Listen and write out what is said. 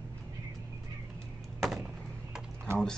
Now the